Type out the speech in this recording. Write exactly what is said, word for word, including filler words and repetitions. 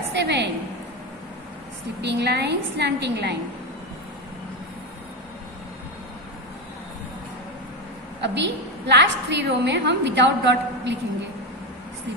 Seven. Sleeping line, slanting line. अभी last three row में हम विदाउट डॉट लिखेंगे।